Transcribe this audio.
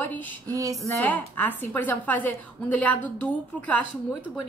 Isso. Né? Assim, por exemplo, fazer um delineado duplo, que eu acho muito bonito.